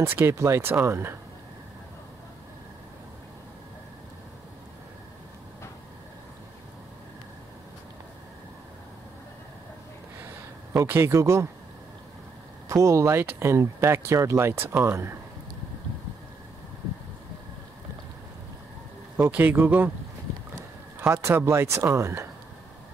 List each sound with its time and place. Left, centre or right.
0.0 s speech: right
10.7 s speech: right
12.6 s speech: right
19.3 s speech: right
21.1 s speech: right